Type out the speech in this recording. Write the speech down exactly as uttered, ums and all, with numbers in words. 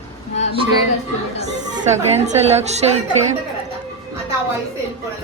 सगळ्यांचं लक्ष इथे. आता वॉइस येईल कोणाला.